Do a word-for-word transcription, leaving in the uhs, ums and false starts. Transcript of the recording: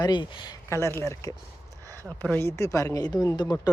மாதிரி கலரில் இருக்குது. அப்புறம் இது பாருங்கள், இதுவும் இந்த மட்டும்.